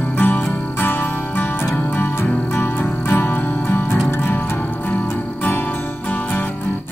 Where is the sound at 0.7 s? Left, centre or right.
Left.